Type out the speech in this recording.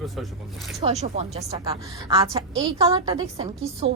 650। 650 টাকা। আচ্ছা, এই কালারটা দেখছেন কি?